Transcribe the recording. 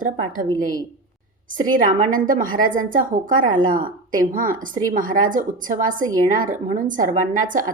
पाठविले. श्री रामानंद महाराजांचा होकार आला तेव्हा श्री महाराज उत्सवास येणार म्हणून सर्वांनाच.